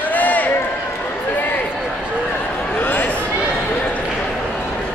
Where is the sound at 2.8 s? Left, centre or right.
Left.